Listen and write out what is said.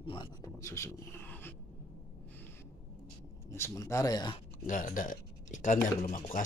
Mana tempat susu? Ini sementara ya, nggak ada ikannya, belum aku kasih.